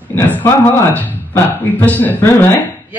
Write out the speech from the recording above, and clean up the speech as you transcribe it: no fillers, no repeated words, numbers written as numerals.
You know, it's quite hard, but we're pushing it through, eh?